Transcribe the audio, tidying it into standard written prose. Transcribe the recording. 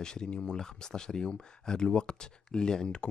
20 يوم ولا 15 يوم، هذا الوقت اللي عندكم.